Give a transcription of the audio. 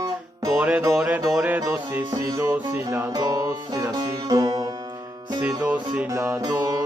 Do re do re do re do si si do si la do si la si do si do si la do.